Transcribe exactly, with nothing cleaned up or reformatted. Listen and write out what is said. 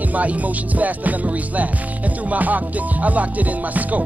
In my emotions fast, the memories last. And through my optic, I locked it in my scope.